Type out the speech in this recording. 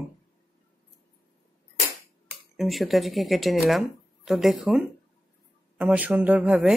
আমি সুতাটিকে কেটে নিলাম। তো দেখুন আমার সুন্দরভাবে।